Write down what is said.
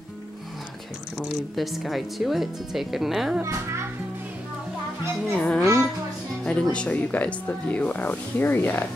Okay, we're gonna leave this guy to it to take a nap. And I didn't show you guys the view out here yet.